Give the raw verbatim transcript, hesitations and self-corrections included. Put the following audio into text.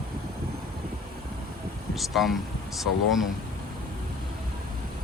Стан салону.